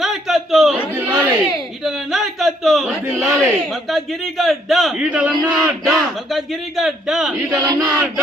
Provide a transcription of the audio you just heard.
నాయకత్వం, ఈటల నాయకత్వం. మల్కాజ్గిరి గడ్డ, ఈటలన్న అడ్డా. మల్కాజ్గిరి గడ్డ. ఈటలన్న అడ్డా.